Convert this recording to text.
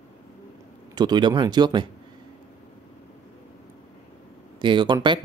Chỗ túi đấm hàng trước này. Thì cái con pet.